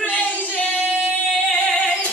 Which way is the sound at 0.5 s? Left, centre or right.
Left.